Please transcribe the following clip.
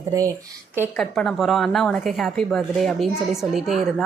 Birthday, cake cut பண்ண போகிறோம், அண்ணா உனக்கு ஹாப்பி பர்த்டே அப்படின்னு சொல்லிட்டே இருந்தா.